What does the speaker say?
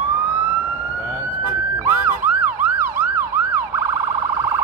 That's pretty cool.